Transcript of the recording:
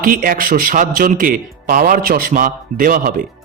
বাকি 107 জনকে পাওয়ার চশমা দেওয়া হবে।